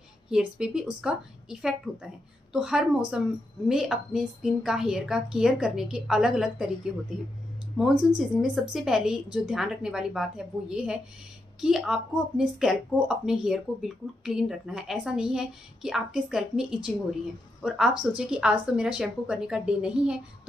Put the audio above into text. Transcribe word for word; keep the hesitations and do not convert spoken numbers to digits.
Hairs पे भी उसका इफेक्ट होता है। तो हर मौसम में अपने स्किन का, हेयर का केयर करने के अलग अलग तरीके होते हैं। मानसून सीजन में सबसे पहले जो ध्यान रखने वाली बात है वो ये है कि आपको अपने स्कैल्प को, अपने हेयर को बिल्कुल क्लीन रखना है। ऐसा नहीं है कि आपके स्कैल्प में इचिंग हो रही है और आप सोचे कि आज तो मेरा शैम्पू करने का डे नहीं है। तो।